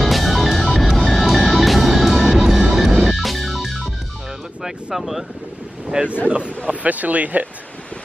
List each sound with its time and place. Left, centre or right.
0.0 s music: centre
3.2 s organ: centre
4.9 s speech: centre
6.2 s speech: right